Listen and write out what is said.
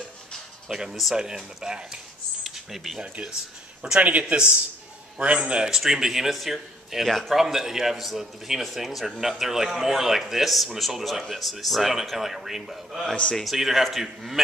Like on this side and the back. Maybe. I guess. We're trying to get this. We're having the Extreme Behemoth here, and the problem that you have is the Behemoth things are not. They're like more like this when the shoulder's like this. So they sit on it kind of like a rainbow. I see. So you either have to.